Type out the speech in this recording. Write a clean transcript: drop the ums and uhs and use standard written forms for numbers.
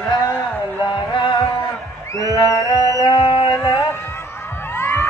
ला ला ला ला ला.